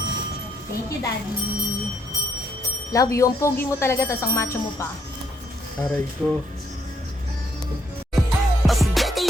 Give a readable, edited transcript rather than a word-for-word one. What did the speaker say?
Thank you, Daddy. Love you. Ang pogi mo talaga, tas ang macho mo pa. Aray ko.